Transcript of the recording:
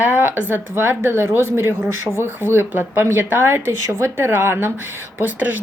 Затвердили розміри грошових виплат. Пам'ятаєте, що ветеранам, постраждалим